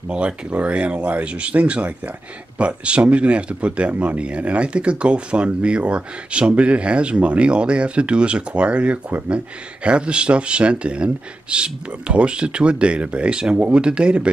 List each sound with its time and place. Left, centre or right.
0.1 s speech: right